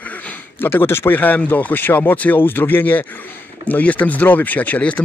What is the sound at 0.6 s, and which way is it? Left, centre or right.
Speech, left.